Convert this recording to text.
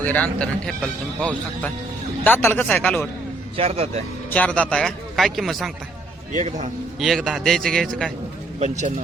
वगैरे अंतर ठेपायला तुम्ही पाहू शकता. दाताला कसं आहे कालवड? चार दात आहे. चार दात आहे का? काय किंमत सांगता? 1.10. 1.10. द्यायचं घ्यायचं काय? 95.